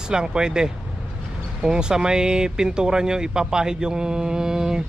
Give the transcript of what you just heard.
Lang pwede. Kung sa may pintura nyo ipapahid yung